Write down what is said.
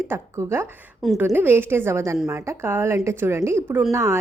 తక్కువగా ఉంటుంది, వేస్టేజ్ అవ్వదన్నమాట. కావాలంటే చూడండి, ఇప్పుడున్న.